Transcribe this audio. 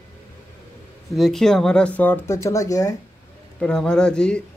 देखिए हमारा शॉर्ट तो चला गया है, पर हमारा जी।